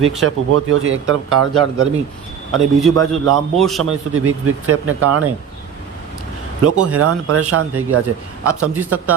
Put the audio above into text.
વિક્ષેપ ઊભો થયો છે. એક તરફ કાળઝાળ ગરમી અને બીજી બાજુ લાંબો સમય સુધી વીજ વિક્ષેપને કારણે લોકો હેરાન પરેશાન થઈ ગયા છે. આપ સમજી શકતા.